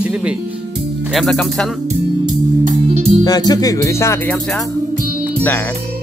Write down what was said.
Thiết bị em đã cắm sẵn. Trước khi gửi đi xa thì em sẽ để.